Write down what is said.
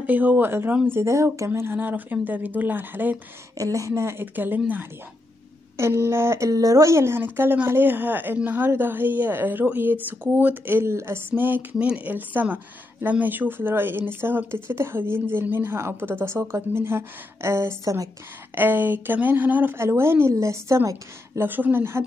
إيه هو الرمز ده، وكمان هنعرف إمتى بيدل على الحالات اللي إحنا اتكلمنا عليها. الرؤية اللي هنتكلم عليها النهاردة هي رؤية سقوط الأسماك من السماء. لما يشوف الرأي ان السماء بتتفتح وبينزل منها أو بتتساقط منها السمك. كمان هنعرف ألوان السمك. لو شفنا ان حد